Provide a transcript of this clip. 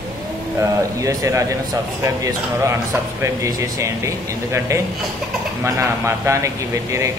USA రాజాను subscribe చేసుకున్నారో unsubscribe చేసేసేయండి. ఎందుకంటే మన మతానికి వ్యతిరేక.